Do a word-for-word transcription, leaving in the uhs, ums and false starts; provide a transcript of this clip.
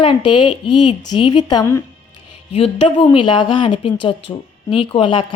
అంటే ఈ జీవితం యుద్ధభూమిలాగా అనిపించవచ్చు నీకు. అలా.